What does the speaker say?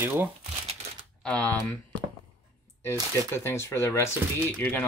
Do is get the things for the recipe. You're going to